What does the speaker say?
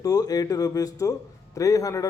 280 rupees to 300.